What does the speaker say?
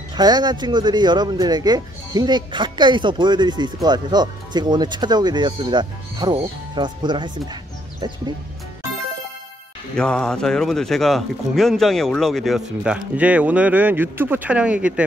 다양한 친구들이 여러분들에게 굉장히 가까이서 보여드릴 수 있을 것 같아서 제가 오늘 찾아오게 되었습니다. 바로 들어가서 보도록 하겠습니다. Let's go. 야, 자, 여러분들 제가 공연장에 올라오게 되었습니다. 이제 오늘은 유튜브 촬영이기 때문에.